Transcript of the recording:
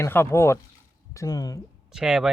ข้าวโพด ซึ่งแช่ไว้